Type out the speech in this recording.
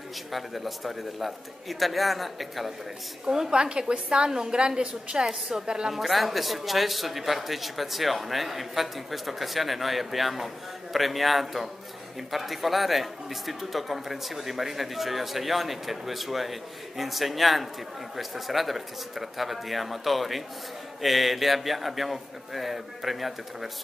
Principale della storia dell'arte italiana e calabrese. Comunque anche quest'anno un grande successo per la mostra. Un grande successo di partecipazione, infatti in questa occasione noi abbiamo premiato in particolare l'Istituto Comprensivo di Marina di Gioiosa Ionica e due suoi insegnanti in questa serata, perché si trattava di amatori, e li abbiamo premiati attraverso